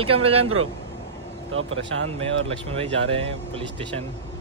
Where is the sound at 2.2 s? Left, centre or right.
Centre.